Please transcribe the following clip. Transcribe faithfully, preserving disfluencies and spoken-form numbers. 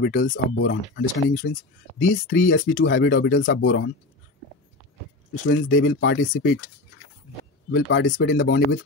Orbitals of boron. Understanding, students? These three s p two hybrid orbitals of boron, students, they will participate will participate in the bonding with.